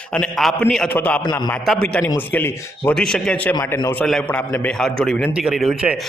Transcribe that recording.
અને આપની અથવા તો આપના માતા પિતાની મુશ્કેલી વધી શકે છે. માટે નવસારી લાઈવ પણ આપને બે હાથ જોડી વિનંતી કરી રહ્યું છે.